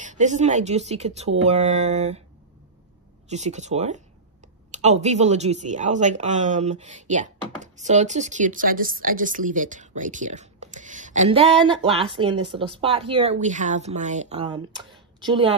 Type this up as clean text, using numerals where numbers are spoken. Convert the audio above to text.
This is my Juicy Couture. Juicy Couture? Oh, Viva La Juicy. I was like, yeah. So it's just cute. So I just leave it right here. And then lastly, in this little spot here, we have my Giuliana.